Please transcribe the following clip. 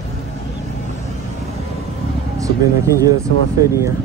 Subindo aqui em direção à feirinha.